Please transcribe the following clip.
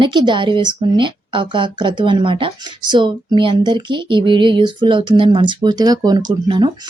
మనకి దారి వేసుకునే ఒక క్రతువు అనమాట. సో మీ అందరికీ ఈ వీడియో యూస్ఫుల్ అవుతుందని మనస్ఫూర్తిగా కోరుకుంటున్నాను.